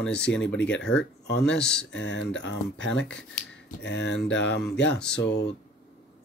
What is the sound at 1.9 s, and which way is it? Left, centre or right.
Speech, left.